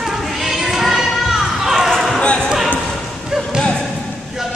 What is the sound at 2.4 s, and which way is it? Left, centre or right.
Basketball bounce, centre.